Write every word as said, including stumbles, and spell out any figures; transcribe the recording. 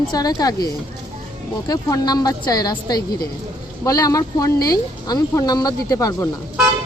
চারেক আগে ওকে phone number চাই রাস্তায় ঘিরে, বলে আমার ফোন নেই, আমি ফোন নাম্বার দিতে পারবো না।